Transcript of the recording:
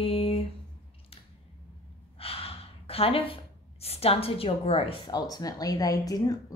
Kind of stunted your growth ultimately. They didn't